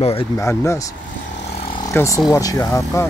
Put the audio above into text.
موعد مع الناس، كنصور شي عقار.